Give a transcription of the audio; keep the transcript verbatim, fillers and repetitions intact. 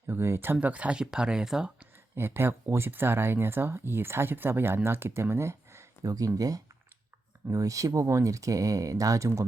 여기 천백사십팔에서 백오십사 라인에서 이 사십사 번이 안 나왔기 때문에 여기 이제 여기 십오 번 이렇게 예, 나와준 겁니다.